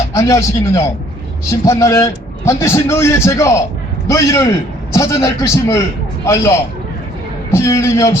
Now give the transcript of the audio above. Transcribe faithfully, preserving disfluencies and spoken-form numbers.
아니하시겠느냐? 심판날에 반드시 너희의 죄가 너희를 찾아낼 것임을 알라. 피 흘림이 없이.